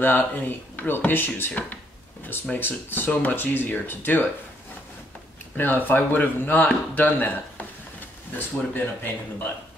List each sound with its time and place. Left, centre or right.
0.0 s speech: left
5.6 s speech: left